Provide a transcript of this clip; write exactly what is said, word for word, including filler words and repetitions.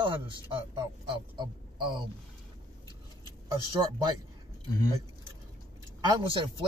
Has a, a, a, a, a, a sharp bite. Mm-hmm. Like, I wouldn't say flavor.